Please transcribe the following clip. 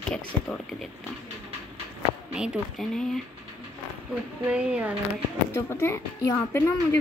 से तोड़ के देखता हूँ, नहीं टूटते नहीं है। टूटना ही आ रहा। तो पता है यहाँ पे ना मुझे।